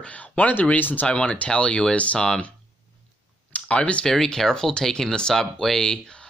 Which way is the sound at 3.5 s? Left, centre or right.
Left.